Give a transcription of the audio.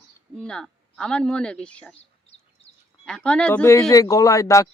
না, আমার মনে বিশ্বাস। এখন তবে এই যে গলায় দাগ।